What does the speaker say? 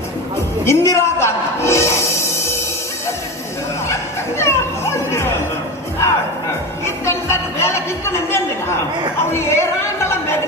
ಇಂದಿರಾ ಗಾಂಧಿ. ಇತ್ತೆಂತ ಬೇಲೆ ಕಿಕ್ಕಣಂದೆ ಅವಳು ಏರಾಂಡಲ.